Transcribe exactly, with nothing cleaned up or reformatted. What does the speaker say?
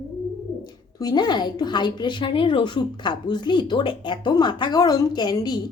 তুই না একটু হাই প্রেশারের ওষুধ খা, বুঝলি? তোর এত মাথা গরম ক্যান্ডি।